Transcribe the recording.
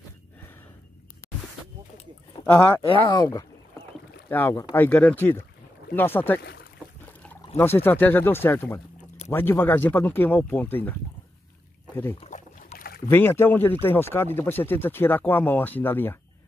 Aham, é a alga. É a alga. Aí, garantido. Nossa estratégia deu certo, mano. Vai devagarzinho pra não queimar o ponto ainda. Pera aí. Vem até onde ele tá enroscado e depois você tenta tirar com a mão assim da linha.